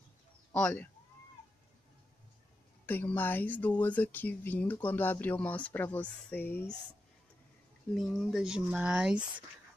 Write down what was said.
Olha, tenho mais duas aqui vindo. Quando abrir eu mostro pra vocês. Lindas demais.